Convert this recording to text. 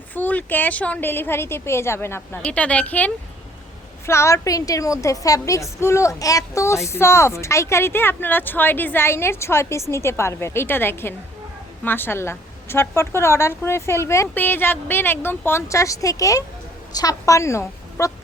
Full cash on ডেলিভারিতে পেয়ে যাবেন আপনারা। এটা দেখেন, ফ্লাওয়ার প্রিন্টের মধ্যে ফ্যাব্রিক্সগুলো এত সফট। পাইকারিতে আপনারা 6 ডিজাইনের 6 পিস নিতে পারবেন। এটা দেখেন, মাশাল্লাহ, ঝটপট করে অর্ডার করে ফেলবেন, পেয়ে যাবেন একদম 50 থেকে 56।